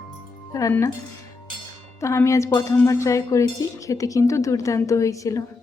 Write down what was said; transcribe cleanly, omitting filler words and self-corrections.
রান্না। তো আমি আজ প্রথমবার ট্রাই করেছি, খেতে কিন্তু দুর্দান্ত হয়েছিল।